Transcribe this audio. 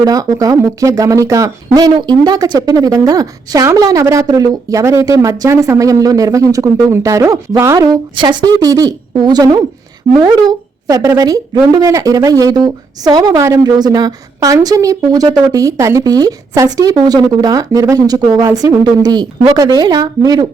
కూడా ఒక ముఖ్య గమనిక. నేను ఇందాక చెప్పిన విధంగా శ్యామలా నవరాత్రులు ఎవరైతే మధ్యాహ్న సమయంలో నిర్వహించుకుంటూ ఉంటారో వారు షష్ఠీ తిథి పూజను 3 ఫిబ్రవరి 2025 సోమవారం రోజున పంచమి పూజతోటి కలిపి షష్ఠీ పూజను కూడా నిర్వహించుకోవాల్సి ఉంటుంది. ఒకవేళ మీరు